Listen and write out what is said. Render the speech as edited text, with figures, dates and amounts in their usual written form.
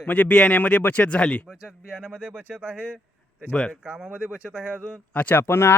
म्हणजे बियाण्यामध्ये बचत झाली. बचत, बियाण्यामध्ये बचत आहे, त्याच्यामध्ये कामामध्ये बचत आहे अजून. अच्छा, पण.